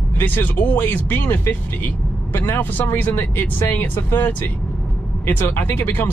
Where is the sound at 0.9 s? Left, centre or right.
Left.